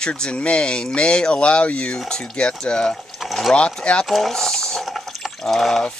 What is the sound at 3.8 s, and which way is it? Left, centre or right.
Speech, left.